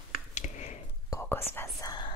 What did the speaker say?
Kokoswasser.